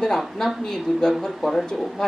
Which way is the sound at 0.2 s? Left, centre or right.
Centre.